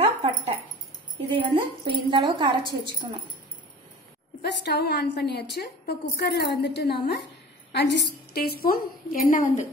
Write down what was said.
பட்டை இதை வந்து இப்போ இந்த அளவுக்கு அரைச்சி வச்சுக்கணும். இப்போ ஸ்டவ் ஆன் பண்ணியாச்சு. இப்போ குக்கரில் வந்துட்டு நாம் 5 டீஸ்பூன் எண்ணெய் வந்து